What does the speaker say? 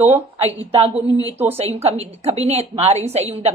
Ay itago ninyo ito sa iyong kabinet, maaaring sa iyong